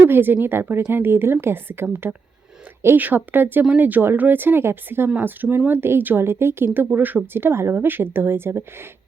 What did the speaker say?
ভেজে নিয়ে তারপর এখানে দিয়ে দিলাম ক্যাপসিকামটা। এই সবটার যে মানে জল রয়েছে না ক্যাপসিকাম মাশরুমের মধ্যে, এই জলেতেই কিন্তু পুরো সবজিটা ভালোভাবে সেদ্ধ হয়ে যাবে।